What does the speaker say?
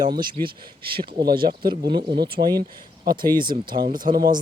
Yanlış bir şık olacaktır. Bunu unutmayın. Ateizm, tanrı tanımazlığı.